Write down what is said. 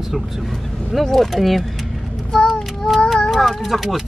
Инструкцию. Ну вот они. А, тут за хвост.